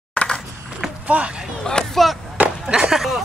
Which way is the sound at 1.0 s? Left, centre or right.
Right.